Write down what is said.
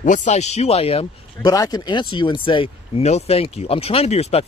What size shoe I am, but I can answer you and say, no, thank you. I'm trying to be respectful.